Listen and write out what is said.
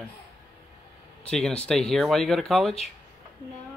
So you're going to stay here while you go to college? No.